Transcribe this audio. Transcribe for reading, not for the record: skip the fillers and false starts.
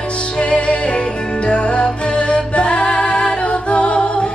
Ashamed of the battle, though.